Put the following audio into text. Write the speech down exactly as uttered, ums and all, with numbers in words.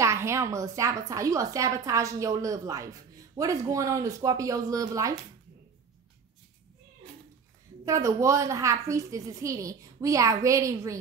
Got hammer, sabotage. You are sabotaging your love life. What is going on in the Scorpio's love life? So the World and the High Priestess is hitting. We got red and green.